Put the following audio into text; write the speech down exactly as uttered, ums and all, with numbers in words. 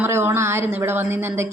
ഓണായിരുന്നു ഇവിടെ വന്നിന്ന്. എന്തൊക്കെ.